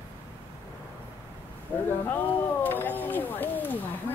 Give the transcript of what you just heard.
Oh, that's a new one. Oh, I heard.